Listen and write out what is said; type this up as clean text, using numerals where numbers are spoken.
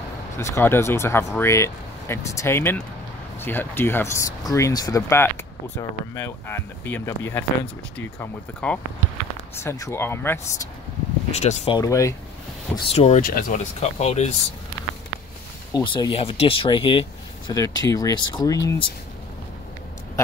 So this car does also have rear entertainment. So you do have screens for the back, also a remote and BMW headphones, which do come with the car. Central armrest, which does fold away with storage as well as cup holders. Also, you have a disc tray here for the two rear screens.